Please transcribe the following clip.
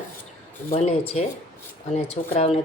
બને છે અને છોકરાઓને.